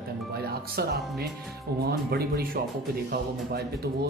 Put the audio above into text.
है मोबाइल। अक्सर आपने उमूमन बड़ी बड़ी शॉपों पे देखा होगा मोबाइल पे, तो वो।